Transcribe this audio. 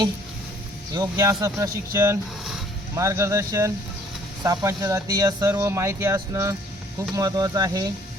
योग्य असं प्रशिक्षण, मार्गदर्शन, सापांच्या जाती या सर्व माहिती असणं खूप महत्त्वाचं आहे.